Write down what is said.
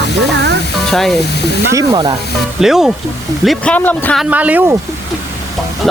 ด้วยนะ ใช่ทิ่มเอานะเร็วรีบข้ามลำธารมาเร็ว